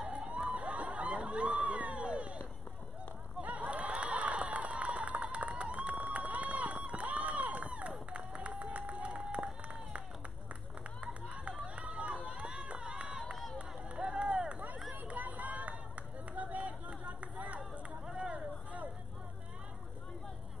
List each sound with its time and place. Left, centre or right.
0.1 s emergency vehicle: right
0.5 s a sound: right
3.4 s a sound: right
6.0 s run: right
11.2 s run: right
15.0 s run: right
18.1 s vehicle: right